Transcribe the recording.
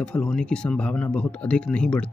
सफल होने की संभावना बहुत अधिक नहीं बढ़ती।